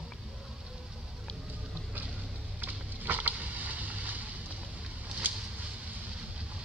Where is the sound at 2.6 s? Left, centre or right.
Right.